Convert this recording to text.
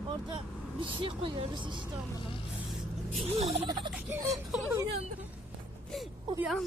Orada bir şey koyuyoruz işte amına. Uyandım. Uyandım.